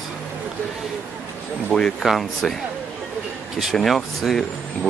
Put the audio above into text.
Буйканцы. Кишиневцы,